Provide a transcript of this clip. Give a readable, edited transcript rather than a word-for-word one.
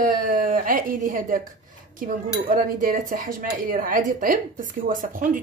عائلي هذاك كيما نقولوا راني دايرة تاع حجم عائلي، راه عادي طيب parce que هو ça prend du.